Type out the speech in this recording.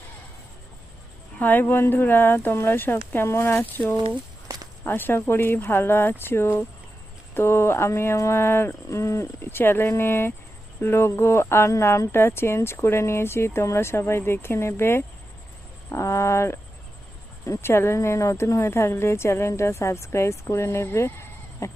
High বন্ধুরা, তোমরা সব কেমন আছো? আশা করি ভালো আছো। তো আমি আমার চ্যানেলে লোগো আর নামটা চেঞ্জ করে নিয়েছি, তোমরা সবাই দেখে নেবে। আর চ্যানেলে নতুন হয়ে থাকলে চ্যানেলটা সাবস্ক্রাইব করে নেবে।